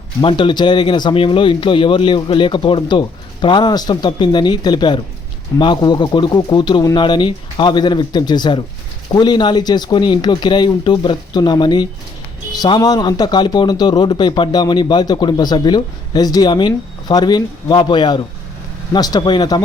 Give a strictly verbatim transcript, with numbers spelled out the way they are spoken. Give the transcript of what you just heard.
మంటలు చెలరేగిన సమయంలో ఇంట్లో ఎవరు లేక- లేకపోవడంతో ప్రాణ నష్టం తప్పిందని తెలిపారు. మాకు ఒక కొడుకు, కూతురు ఉన్నాడని ఆవేదన వ్యక్తం చేశారు. కూలీ నాలీ చేసుకొని ఇంట్లో కిరాయి ఉంటూ బ్రతుకుతున్నామని, సామాను అంతా కాలిపోవడంతో రోడ్డుపై పడ్డామని బాధిత కుటుంబ సభ్యులు ఎస్డి అమీన్, ఫర్వీన్ వాపోయారు. నష్టపోయిన తమ.